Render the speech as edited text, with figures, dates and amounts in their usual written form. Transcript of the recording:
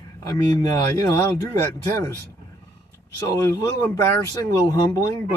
I mean, you know, I don't do that in tennis. So it was a little embarrassing, a little humbling, but.